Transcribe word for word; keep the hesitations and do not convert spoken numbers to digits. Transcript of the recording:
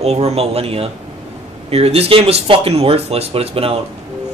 Over a millennia. Here, this game was fucking worthless, but it's been out.